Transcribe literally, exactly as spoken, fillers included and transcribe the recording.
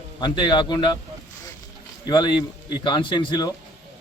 అంతేకాకుండా ఇవాళ ఈ ఈ కాన్స్టిట్యున్సీలో.